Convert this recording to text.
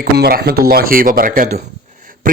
വറഹ്മത്തുള്ളാഹി വബറകാതുഹു.